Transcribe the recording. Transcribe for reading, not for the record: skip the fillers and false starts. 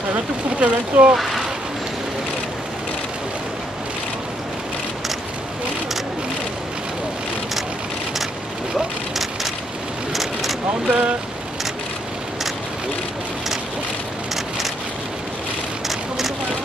네, 왼쪽부터 볼게요. 왼쪽. 가운데.